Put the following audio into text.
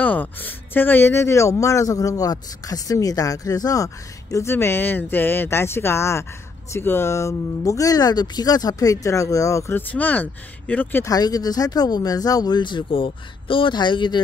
제가 얘네들이 엄마라서 그런 것 같습니다. 그래서 요즘에 이제 날씨가 지금 목요일 날도 비가 잡혀 있더라고요. 그렇지만 이렇게 다육이들 살펴보면서 물 주고 또 다육이들.